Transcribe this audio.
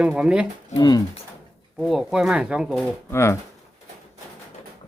ผมนี่ อืม ปูเอากล้วยไม้สองตัว เออ